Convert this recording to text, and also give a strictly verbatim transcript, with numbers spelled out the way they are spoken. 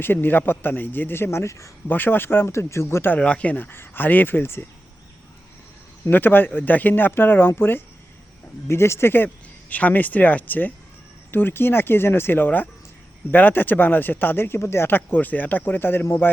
মানুষের নিরাপত্তা নেই, যে দেশে মানুষ বসবাস করার মতো যোগ্যতা রাখে না, হারিয়ে ফেলছে। নতুবা দেখেন না আপনারা রংপুরে বিদেশ থেকে স্বামী স্ত্রী আসছে, তুর্কি না কে যেন ছিল, ওরা বেড়াতে আসছে বাংলাদেশে, তাদেরকে প্রতি অ্যাটাক করছে, অ্যাটাক করে তাদের মোবাইল।